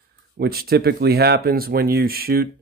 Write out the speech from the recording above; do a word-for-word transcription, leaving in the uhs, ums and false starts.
which typically happens when you shoot.